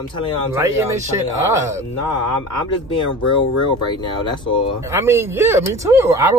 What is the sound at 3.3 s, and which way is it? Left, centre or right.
Speech, centre.